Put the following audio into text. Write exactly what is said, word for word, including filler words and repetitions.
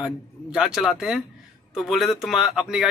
जहाज चलाते हैं, तो बोले तो तुम अपनी गाड़ी।